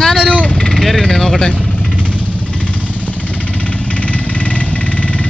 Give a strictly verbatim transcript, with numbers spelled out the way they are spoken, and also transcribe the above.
ഞാനൊരു കയറിയിരുന്നേ നോക്കട്ടെ.